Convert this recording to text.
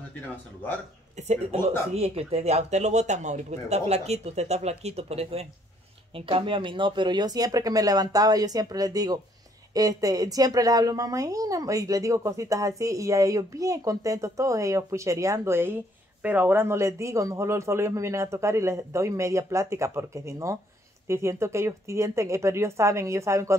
Se tiran a saludar. Sí, es que a usted lo botan, Mauri, porque usted está flaquito, por eso es. En cambio a mí no, pero yo siempre que me levantaba, yo siempre les digo, siempre les hablo, mamá, y les digo cositas así, y a ellos bien contentos, todos ellos puchereando ahí, pero ahora no les digo, no solo ellos me vienen a tocar y les doy media plática, porque si no, si siento que ellos sienten, pero ellos saben cuando.